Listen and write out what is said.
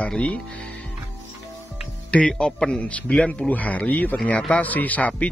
Hari, day open 90 hari, ternyata si sapi.